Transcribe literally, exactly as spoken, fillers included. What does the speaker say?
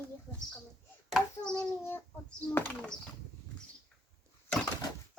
Іграшками. Просто вони мені от нужні.